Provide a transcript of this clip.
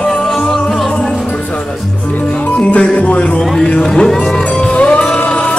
De cuero mi amor.